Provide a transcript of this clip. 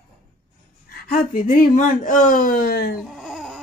Happy 3 month old.